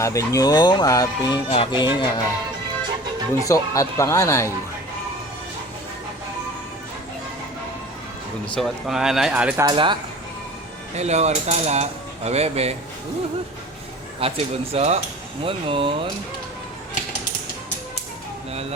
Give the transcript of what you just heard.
Natin yung aking bunso at panganay. Bunso at panganay, Aritala. Hello, Aritala. Abebe. At si Bunso, Munmun. Lala.